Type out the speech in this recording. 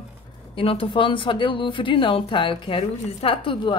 E não tô falando só de Louvre não, tá? Eu quero visitar tudo lá.